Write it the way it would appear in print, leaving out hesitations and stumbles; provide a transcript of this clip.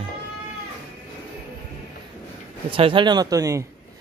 잘 살려놨더니.